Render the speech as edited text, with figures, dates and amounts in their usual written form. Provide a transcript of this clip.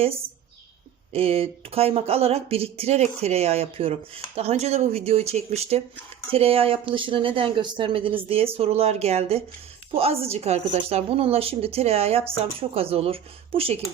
Kaymak alarak biriktirerek tereyağı yapıyorum. Daha önce de bu videoyu çekmiştim. Tereyağı yapılışını neden göstermediniz diye sorular geldi. Bu azıcık arkadaşlar. Bununla şimdi tereyağı yapsam çok az olur. Bu şekilde.